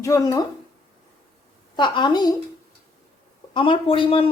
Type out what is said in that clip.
জন্য। তা আমি আমার পরিমাণ।